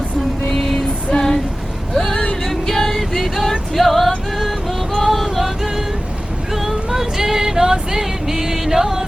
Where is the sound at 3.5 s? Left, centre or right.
Centre.